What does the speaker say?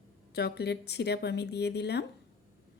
Chocolate syrup আমি দিয়ে দিলাম।